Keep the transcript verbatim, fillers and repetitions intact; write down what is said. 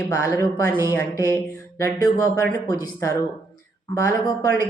బాలరూపాన్ని అంటే లడ్డూ గోపాలుని పూజిస్తారు. బాలగోపాలుడి.